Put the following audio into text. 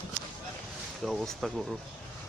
কি অবস্থা গরু।